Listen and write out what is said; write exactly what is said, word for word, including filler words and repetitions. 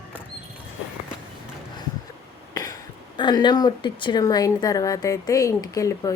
అన్నం ముట్టించడం అయిన తర్వాత అయితే ఇంటికి వెళ్ళిపోయి.